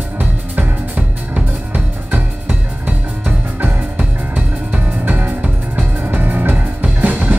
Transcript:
(no speech)